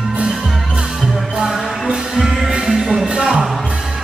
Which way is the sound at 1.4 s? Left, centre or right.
Centre.